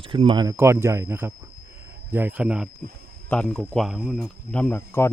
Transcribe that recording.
ขึ้นมานะก้อนใหญ่นะครับ ใหญ่ขนาด ตันกว่าๆนะน้ำหนักก้อน